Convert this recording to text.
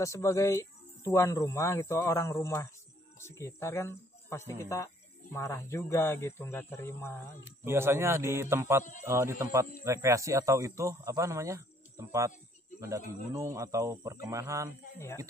Sebagai tuan rumah gitu, orang rumah sekitar kan pasti kita marah juga gitu, nggak terima gitu. Biasanya di tempat rekreasi atau itu apa namanya, tempat mendaki gunung atau perkemahan, itu.